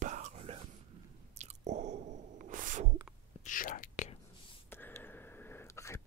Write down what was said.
Parle au faux Jack.